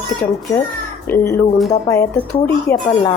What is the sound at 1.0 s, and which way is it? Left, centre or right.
A woman's voice, centre.